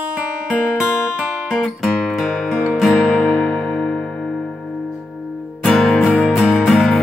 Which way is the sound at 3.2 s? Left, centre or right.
Left.